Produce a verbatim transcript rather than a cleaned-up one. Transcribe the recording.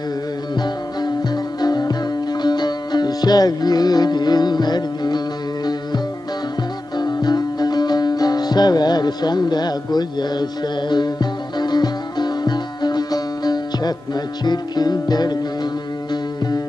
Sev yiğidin merdini, seversen de güzel sev, çekme çirkin derdini.